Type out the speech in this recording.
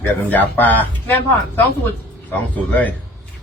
แบบน้ำยาปลา แม่นพ่อสองสูตร สองสูตรเลย